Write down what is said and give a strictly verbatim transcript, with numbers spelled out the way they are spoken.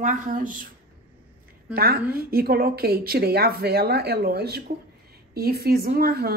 Arranjo, tá? Uhum. E coloquei, tirei a vela, é lógico, e fiz um arranjo.